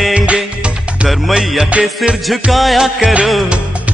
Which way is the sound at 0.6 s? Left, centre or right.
Right.